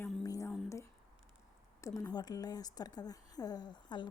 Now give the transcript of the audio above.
యమ్మీగా ఉంది. ఇంకా మన హోటల్లో వేస్తారు కదా అల్లం.